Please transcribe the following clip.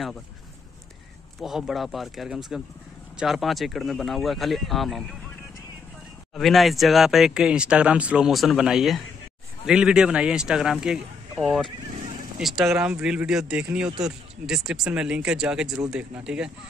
यहाँ पर बहुत बड़ा पार्क है यार, कम से कम 4-5 एकड़ में बना हुआ है, खाली आम आम। अभी ना इस जगह पे एक Instagram slow motion बनाई है, रील वीडियो बनाई है इंस्टाग्राम की, और Instagram reel video देखनी हो तो डिस्क्रिप्शन में लिंक है, जाके ज़रूर देखना, ठीक है।